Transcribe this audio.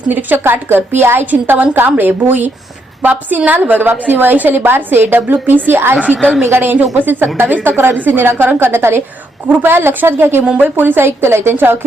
निरीक्षक Katkar, PI Chintaman Kamble, Bhoi Wapsi Nalwar, Wapsi Vaishali Barse, WPCI Sheetal Megade यांच्या उपस्थित 27 तक्रारीचे निराकरण करण्यात आले. कृपया लक्षात घ्या की मुंबई पोलीस आयुक्तालय त्यांच्या अखिल.